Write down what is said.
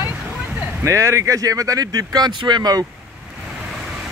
Nee, Rikus, jy moet aan die diep kant swem hou.